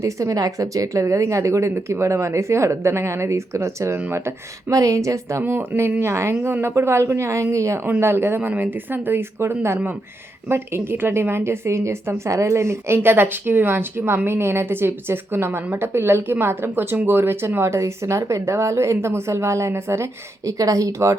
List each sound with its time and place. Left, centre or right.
0.0 s speech: right
4.7 s speech: right
5.4 s a woman's voice: right
7.9 s a woman's voice: right